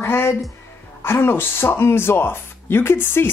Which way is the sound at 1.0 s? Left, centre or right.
Left.